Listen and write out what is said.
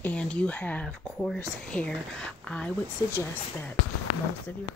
And you have coarse hair, I would suggest that most of your